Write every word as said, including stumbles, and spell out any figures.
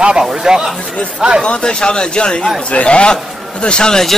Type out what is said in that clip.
吧，我说行。刚在下面讲的，你不在啊？我在下面讲。